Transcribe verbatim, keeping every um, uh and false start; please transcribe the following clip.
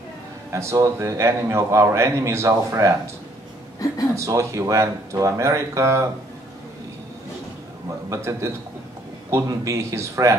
And so the enemy of our enemy is our friend. And so he went to America, but it, it couldn't be his friend.